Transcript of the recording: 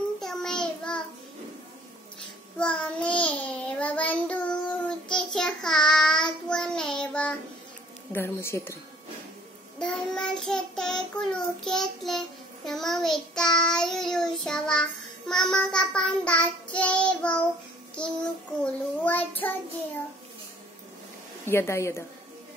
त्वमेव त्वमेव बन्धुश्च सखा त्वमेव. धर्मक्षेत्रे. धर्मक्षेत्रे कुरुक्षेत्रे समवेतायुयुषवा मम पाण्डवाश्चैव किं कुरु अयोध्या. यदा यदा.